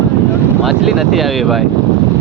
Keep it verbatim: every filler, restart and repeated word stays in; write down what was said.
માછલી નથી આવી ભાઈ.